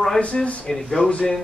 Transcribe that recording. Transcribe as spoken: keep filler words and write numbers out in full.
Rises and it goes in.